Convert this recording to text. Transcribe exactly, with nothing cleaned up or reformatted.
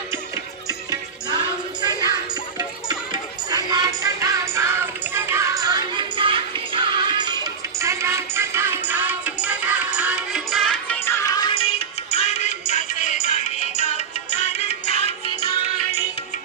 गाऊ चला, चला चला गाऊ चला आनंदाचे गाणे. चला चला गाऊ चला आनंदाचे गाणे. आनंदाचे गाणे गाऊ आनंदाचे गाणे.